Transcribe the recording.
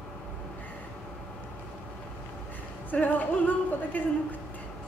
それは女の子だけじゃなくって。